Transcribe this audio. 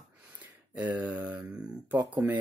Un po' come